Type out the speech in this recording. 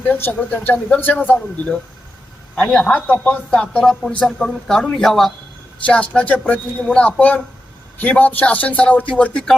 सगळं त्यांच्या निदर्शनास आणून दिलं आणि हा तपास सातारा पोलिसांकडून काढून घ्यावा. शासनाचे प्रतिनिधी म्हणून आपण ही बाब शासन स्तरावरती वरती.